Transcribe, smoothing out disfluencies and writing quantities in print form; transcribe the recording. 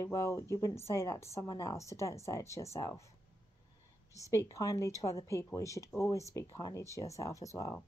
well, you wouldn't say that to someone else, so don't say it to yourself. If you speak kindly to other people, you should always speak kindly to yourself as well.